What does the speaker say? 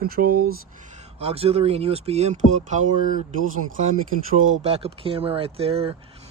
Controls, auxiliary and USB input, power, dual zone climate control, backup camera right there.